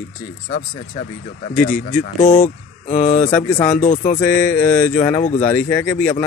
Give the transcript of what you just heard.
जी, सबसे अच्छा बीज होता है। जी, तो सब किसान दोस्तों से जो है ना वो गुजारिश है कि भी अपना।